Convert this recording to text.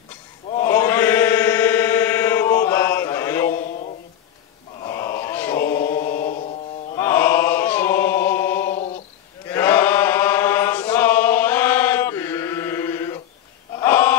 Formez vos bataillons, marchons, marchons, qu'un sang impur.